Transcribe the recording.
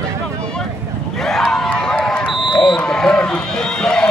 Oh, the pass is picked off.